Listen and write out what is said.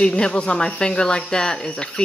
She nibbles on my finger like that is a